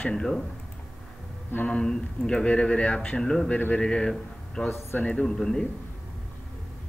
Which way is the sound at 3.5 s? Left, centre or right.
Left.